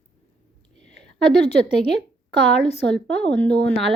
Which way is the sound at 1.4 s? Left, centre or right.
Left.